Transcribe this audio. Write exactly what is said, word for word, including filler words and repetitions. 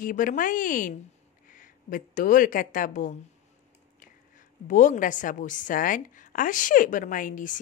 Bermain. Betul kata Bung. Bung rasa bosan, asyik bermain di